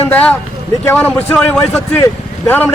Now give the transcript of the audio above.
నీకేమైనా ముసలి వయసు వచ్చి జ్ఞానం.